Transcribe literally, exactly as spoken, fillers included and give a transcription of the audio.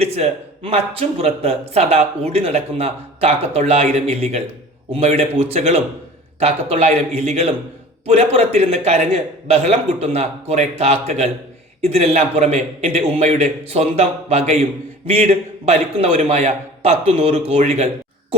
പിടിച്ച് മച്ചും പുറത്ത് സദാ ഓടി നടക്കുന്ന കാക്കത്തൊള്ളായിരം എലികൾ, ഉമ്മയുടെ പൂച്ചകളും കാക്കത്തൊള്ളായിരം എലികളും പുരപ്പുറത്തിരുന്ന് കരഞ്ഞ് ബഹളം കൂട്ടുന്ന കുറെ കാക്കകൾ. ഇതിനെല്ലാം പുറമെ എന്റെ ഉമ്മയുടെ സ്വന്തം വകയും വീട് ഭരിക്കുന്നവരുമായ പത്തു നൂറ് കോഴികൾ.